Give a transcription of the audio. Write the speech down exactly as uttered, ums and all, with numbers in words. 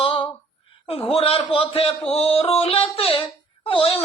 ঘোরার পথে পুরুলাতে বই।